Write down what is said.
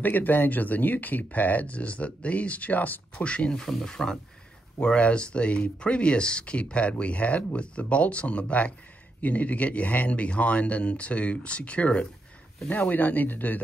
The big advantage of the new keypads is that these just push in from the front, whereas the previous keypad we had with the bolts on the back, you need to get your hand behind and to secure it. But now we don't need to do that.